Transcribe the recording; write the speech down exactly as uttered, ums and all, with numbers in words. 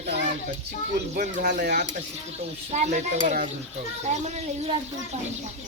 आलता. चिखल बंद झालाय आता, कुठं सुटलंय तवर अजून पाऊस. काय म्हणाले, विराट कोहली पाणी टाकला.